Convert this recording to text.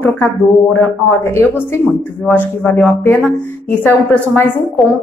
Trocadora. Olha, eu gostei muito, viu? Acho que valeu a pena. Isso é um preço mais em conta.